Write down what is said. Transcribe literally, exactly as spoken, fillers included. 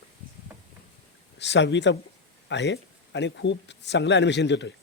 सहावीचा आहे आणि खूप चांगलं ॲनिमेशन देतो आहे.